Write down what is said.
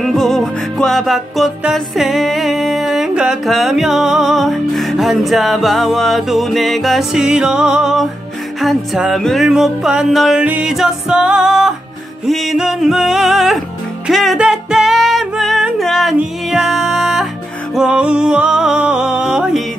행복과 바꿨다 생각하며 안 잡아와도 내가 싫어. 한참을 못 봐 널 잊었어. 이 눈물 그대 때문 아니야. 워우워.